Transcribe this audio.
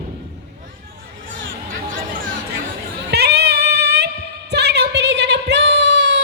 Parade 6 নং পেরিয়ে।